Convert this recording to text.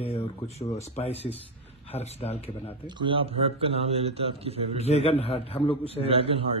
और कुछ spices, herbs डाल के बनाते हैं। कोई आप हर्ब का नाम ले लेते हैं आपकी favourite? Dragon heart, हम लोग उसे ड्रैगन हार्ट।